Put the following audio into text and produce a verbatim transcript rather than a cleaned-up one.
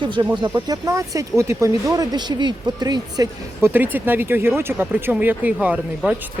Вже можна по п'ятнадцять, от і помідори дешевіють по тридцять, по тридцять навіть огірочок, а причому який гарний, бачите?